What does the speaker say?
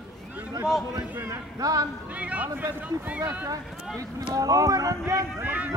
Bal. Daan, haal hem bij de keeper weg, hè. Deze van de goal. Owen en Jens.